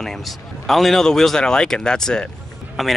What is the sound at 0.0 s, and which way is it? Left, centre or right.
A man's voice, centre.